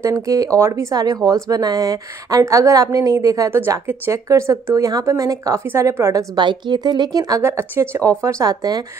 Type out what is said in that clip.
के और भी सारे हॉल्स बनाए हैं एंड अगर आपने नहीं देखा है तो जाके चेक कर सकते हो। यहाँ पे मैंने काफ़ी सारे प्रोडक्ट्स बाय किए थे, लेकिन अगर अच्छे अच्छे ऑफर्स आते हैं।